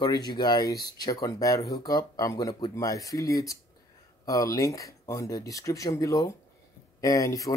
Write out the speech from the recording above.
Encourage you guys check on BatteryHookup. I'm gonna put my affiliate link on the description below, and if you